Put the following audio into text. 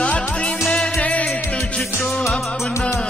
साथी मेरे तुझको अपना।